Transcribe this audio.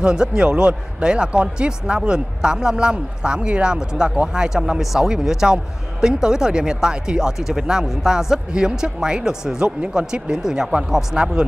Hơn rất nhiều luôn. Đấy là con chip Snapdragon 855, 8 GB RAM và chúng ta có 256 GB nhớ trong. Tính tới thời điểm hiện tại thì ở thị trường Việt Nam của chúng ta rất hiếm chiếc máy được sử dụng những con chip đến từ nhà Qualcomm Snapdragon.